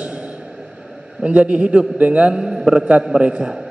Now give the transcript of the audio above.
Menjadi hidup dengan berkat mereka.